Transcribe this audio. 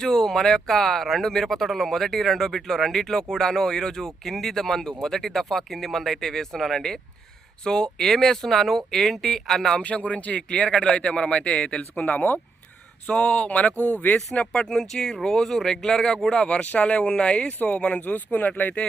మన యొక్క రెండు మిరప తోటలో మొదటి రెండో బిట్లో రెండిట్లో కూడాను ఈరోజు కింది మందు మొదటి దఫా కింది మందు అయితే వేస్తున్నానండి. సో ఏం వేస్తున్నాను ఏంటి అన్న అంశం గురించి క్లియర్ కట్లో అయితే మనమైతే తెలుసుకుందాము. సో మనకు వేసినప్పటి నుంచి రోజు రెగ్యులర్గా కూడా వర్షాలే ఉన్నాయి. సో మనం చూసుకున్నట్లయితే.